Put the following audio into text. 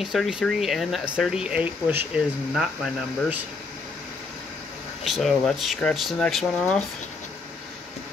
33, and 38, which is not my numbers. So let's scratch the next one off.